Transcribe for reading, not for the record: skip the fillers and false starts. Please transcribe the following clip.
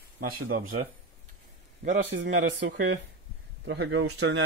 Ma się dobrze. Garaż jest w miarę suchy. Trochę go uszczelniałem.